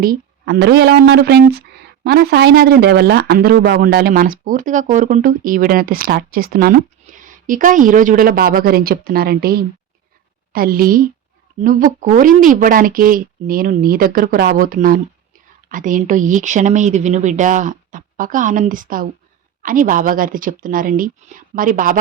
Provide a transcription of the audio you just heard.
అందరూ ఎలా ఉన్నారు ఫ్రెండ్స్? మన సాయినాథుని దయవల్ల అందరూ బాగుండాలి మనస్ఫూర్తిగా కోరుకుంటూ ఈ వీడియోనైతే స్టార్ట్ చేస్తున్నాను. ఇక ఈరోజు వీడియోలో బాబాగారు ఏం చెప్తున్నారంటే, తల్లి, నువ్వు కోరింది ఇవ్వడానికే నేను నీ దగ్గరకు రాబోతున్నాను. అదేంటో ఈ క్షణమే ఇది వినుబిడ్డా, తప్పక ఆనందిస్తావు అని బాబాగారితో చెప్తున్నారండి. మరి బాబా